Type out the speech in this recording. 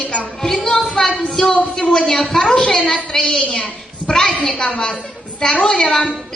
Принес вам все сегодня хорошее настроение. С праздником вас! Здоровья вам!